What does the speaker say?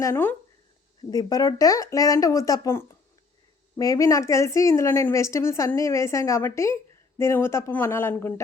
నేను దిబ్బ రొట్టె లేదంటే ఊతప్పం. మేబీ నాకు తెలిసి ఇందులో నేను వెజిటబుల్స్ అన్నీ వేసాను కాబట్టి దీన్ని ఊతప్పం అనాలనుకుంటా.